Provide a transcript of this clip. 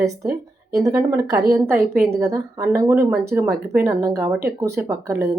వేస్తే, ఎందుకంటే మన కర్రీ అంతా అయిపోయింది కదా, అన్నం కూడా మంచిగా మగ్గిపోయిన అన్నం కాబట్టి ఎక్కువసేపు అక్కర్లేదు.